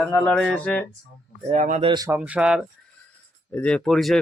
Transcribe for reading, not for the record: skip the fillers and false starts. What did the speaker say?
ব্যাঙ্গালোরে এসে আমাদের সংসার, এই যে পরিচয়।